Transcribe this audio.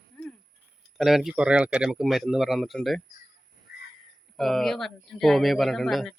തലവേദനയ്ക്ക് കുറേ ആൾക്കാർ നമുക്ക് മരുന്ന് പറഞ്ഞു തന്നിട്ടുണ്ട്. ഹോമിയോ പറഞ്ഞിട്ടുണ്ട്.